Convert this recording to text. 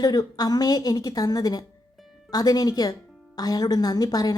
നല്ലൊരു അമ്മയെ എനിക്ക് തന്നതിന് അതിനെനിക്ക് അയാളോട് നന്ദി പറയണം.